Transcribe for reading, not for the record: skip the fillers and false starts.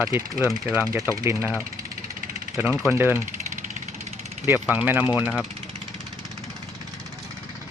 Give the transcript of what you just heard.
อาทิตย์เริ่มกำลังจะตกดินนะครับ ถนนคนเดิน เรียบฝั่งแม่น้ำมูลนะครับ